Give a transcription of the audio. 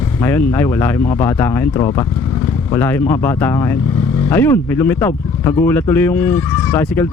Ngayon, ay wala yung mga bata ngayon, tropa. Wala yung mga bata ngayon. Ayun, may lumitaw. Nagulat tuloy yung tricycle.